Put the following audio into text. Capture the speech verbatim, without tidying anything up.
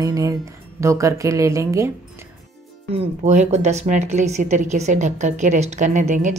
इन्हें धो करके ले लेंगे। पोहे को दस मिनट के लिए इसी तरीके से ढक करके रेस्ट करने देंगे।